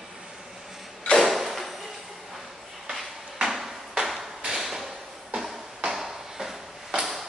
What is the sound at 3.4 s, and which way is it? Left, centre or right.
Ping, centre.